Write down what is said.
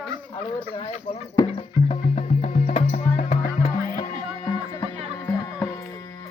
அழுவுறதுக்கு நாயே பலூன்.